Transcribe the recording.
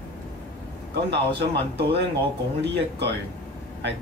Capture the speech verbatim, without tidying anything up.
咁但係我想問，到底我講呢一句係？